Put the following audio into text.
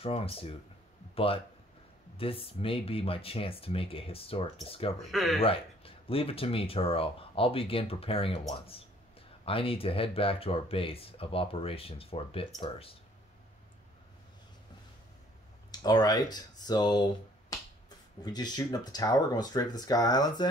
Strong suit, but this may be my chance to make a historic discovery. Right. Leave it to me, Turo. I'll begin preparing at once. I need to head back to our base of operations for a bit first. All right, so we just shooting up the tower, going straight for the Sky Islands then?